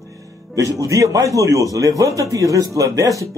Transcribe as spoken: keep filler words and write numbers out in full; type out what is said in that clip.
Veja, o dia mais glorioso. Levanta-te e resplandece.